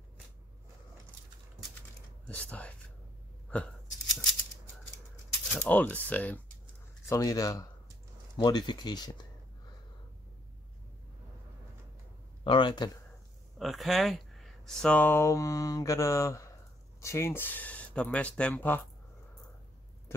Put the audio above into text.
This type. All the same. It's only the modification. Alright then. Okay, so I'm gonna change the mesh damper.